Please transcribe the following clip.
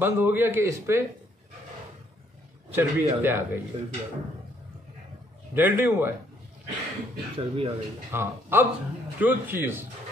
बंद हो गया कि इस पे चर्बी की तह आ गई, डेड नहीं हुआ है, चर्बी आ गई। हाँ, अब जो चीज़।